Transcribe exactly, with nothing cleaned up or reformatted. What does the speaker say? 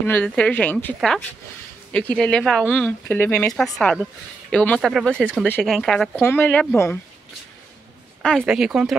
No detergente, tá? Eu queria levar um que eu levei mês passado. Eu vou mostrar pra vocês quando eu chegar em casa como ele é bom. Ah, esse daqui controla.